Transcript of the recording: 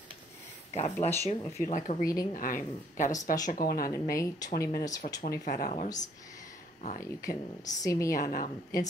God bless you. If you'd like a reading, I've got a special going on in May, 20 minutes for $25. You can see me on Instagram.